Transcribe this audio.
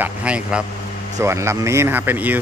จัดให้ครับ ส่วนลำนี้นะครับเป็น